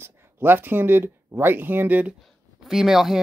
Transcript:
Left-handed, right-handed, female hand.